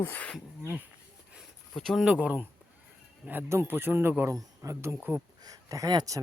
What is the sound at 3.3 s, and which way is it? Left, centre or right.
Speech, right.